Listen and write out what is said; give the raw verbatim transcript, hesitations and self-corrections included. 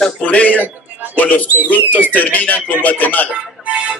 Por ella o los corruptos terminan con Guatemala.